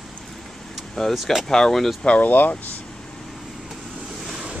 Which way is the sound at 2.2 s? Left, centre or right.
Left.